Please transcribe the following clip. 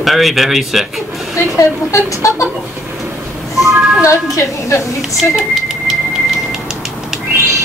Very, very sick. Big headband off. No, I'm kidding, you don't need to.